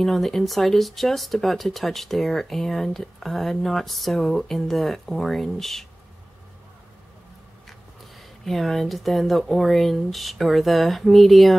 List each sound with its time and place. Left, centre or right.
0.0 s speech: centre
8.5 s speech: centre